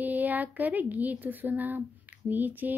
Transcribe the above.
आकर गीत सुना। नीचे।